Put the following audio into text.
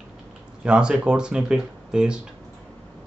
यहाँ से code snippet paste.